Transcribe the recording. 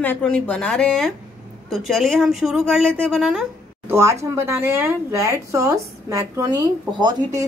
Macaroni बना रहे हैं। तो चलिए हम शुरू कर लेते हैं बनाना। तो आज हम बना रहे हैं red sauce macaroni, बहुत ही।